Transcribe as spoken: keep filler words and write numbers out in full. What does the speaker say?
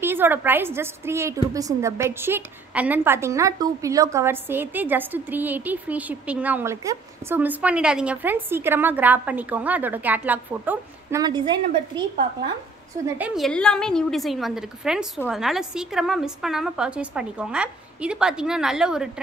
பீஸோட price just three eighty rupees இந்த bedsheet. And then பார்த்தீங்கன்னா two pillow cover சேர்த்து just three eighty, free shipping தான் உங்களுக்கு. ஸோ மிஸ் பண்ணிடாதீங்க ஃப்ரெண்ட்ஸ், சீக்கிரமாக கிராப் பண்ணிக்கோங்க. அதோட கேட்லாக் ஃபோட்டோ. நம்ம design number three பார்க்கலாம். ஸோ இந்த டைம் எல்லாமே நியூ டிசைன் வந்திருக்கு ஃப்ரெண்ட்ஸ். ஸோ அதனால் சீக்கிரமாக மிஸ் பண்ணாமல் பர்ச்சேஸ் பண்ணிக்கோங்க. இது பார்த்தீங்கன்னா நல்ல ஒரு.